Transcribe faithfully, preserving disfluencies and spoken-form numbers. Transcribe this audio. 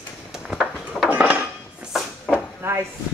Nice.